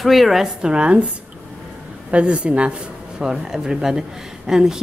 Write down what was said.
Three restaurants, but it's enough for everybody. And